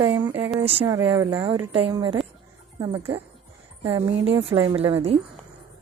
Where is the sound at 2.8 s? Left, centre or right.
Centre.